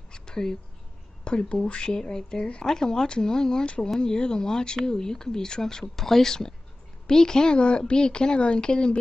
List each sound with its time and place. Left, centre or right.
0.1 s a sound: centre
1.2 s speech: left
1.9 s speech: centre
3.6 s speech: left
4.0 s speech: centre